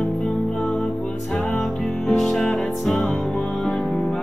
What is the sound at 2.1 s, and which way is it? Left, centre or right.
Music, centre.